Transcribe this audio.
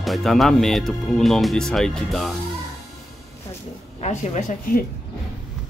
Vai tá na mente o nome disso aí que dá. Cadê? Achei, mas aqui.